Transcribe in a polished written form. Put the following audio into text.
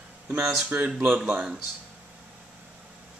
The Masquerade Bloodlines.